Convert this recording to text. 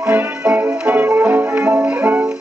(no speech)